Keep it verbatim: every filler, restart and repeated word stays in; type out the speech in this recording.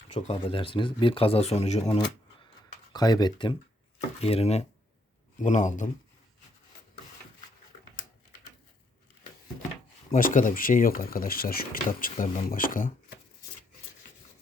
Çok affedersiniz. Bir kaza sonucu onu kaybettim. Yerine bunu aldım. Başka da bir şey yok arkadaşlar şu kitapçıklardan başka.